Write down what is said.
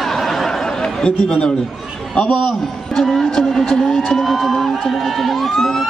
यति भन्दा बढी अब।